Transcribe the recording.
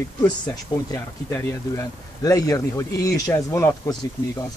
összes pontjára kiterjedően leírni, hogy és ez vonatkozik még az.